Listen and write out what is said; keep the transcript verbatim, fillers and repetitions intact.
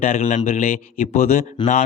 நண்பர்களே. இப்போது நான்.